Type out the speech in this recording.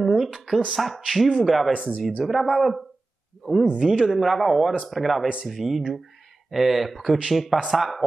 Muito cansativo gravar esses vídeos. Eu gravava um vídeo, eu demorava horas para gravar esse vídeo, porque eu tinha que passar